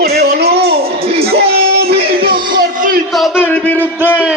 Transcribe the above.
ওরে অলোক, অভিযোগ কর তুই তাদের বিরুদ্ধে।